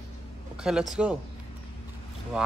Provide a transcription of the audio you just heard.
Okay, let's go.